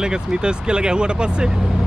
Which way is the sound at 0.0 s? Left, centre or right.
Centre.